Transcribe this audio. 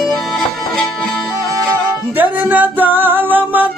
Derine dalamadım.